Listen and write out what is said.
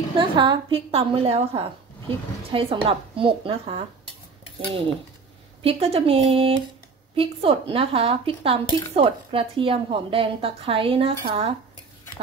นะคะพริกตำไว้แล้วค่ะพริกใช้สำหรับหมกนะคะ นี่ พริกก็จะมีพริกสดนะคะพริกตำพริกสดกระเทียมหอมแดงตะไคร้นะคะ